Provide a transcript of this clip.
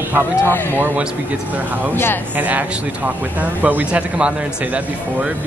We'll probably talk more once we get to their house and actually talk with them. But we just had to come on there and say that before.